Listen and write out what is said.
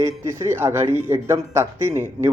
तिसरी आघाडी एकदम ताकदीने.